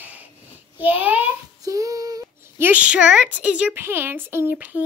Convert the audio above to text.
Yeah? Yeah. Your shirt is your pants, and your pants.